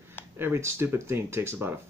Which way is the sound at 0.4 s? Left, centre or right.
Centre.